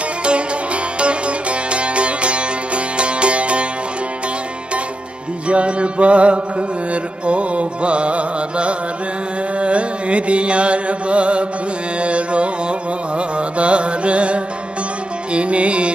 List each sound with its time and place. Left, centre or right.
0.9 s music: right
5.5 s music: right
13.4 s carnatic music: right
15.3 s music: right